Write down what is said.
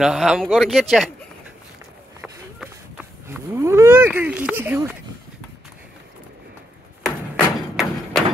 I'm gonna get you. Ooh, I gotta get you.